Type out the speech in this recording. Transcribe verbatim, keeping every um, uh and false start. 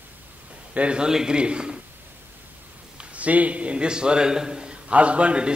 There is only grief. See, in this world, husband.